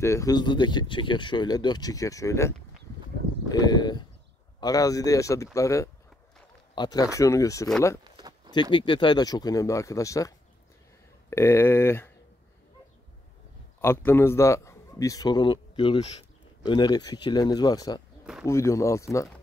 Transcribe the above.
Hızlı çeker şöyle, 4 çeker şöyle. Arazide yaşadıkları atraksiyonu gösteriyorlar. Teknik detay da çok önemli arkadaşlar. Aklınızda bir sorunu, görüş, öneri, fikirleriniz varsa bu videonun altına.